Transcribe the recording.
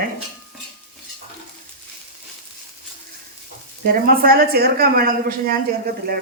ഗരം മസാല ചേർക്കാൻ വേണമെങ്കിൽ, പക്ഷെ ഞാൻ ചേർക്കത്തില്ല.